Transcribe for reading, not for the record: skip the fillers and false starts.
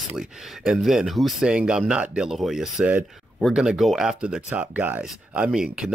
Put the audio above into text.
And then who's saying I'm not, De La Hoya said. We're going to go after the top guys. I mean,